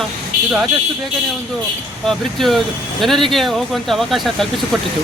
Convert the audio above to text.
ಇದು ಆದಷ್ಟು ಬೇಗನೆ ಒಂದು ಬ್ರಿಡ್ಜ್ ಜನರಿಗೆ ಹೋಗುವಂಥ ಅವಕಾಶ ಕಲ್ಪಿಸಿಕೊಟ್ಟಿತು.